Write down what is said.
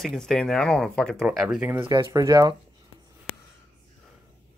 He can stay in there. I don't want to fucking throw everything in this guy's fridge out.